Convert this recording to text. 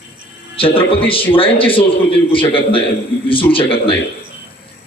छत्रपती शिवरायांची संस्कृती विकू शकत नाही, विसरू शकत नाही.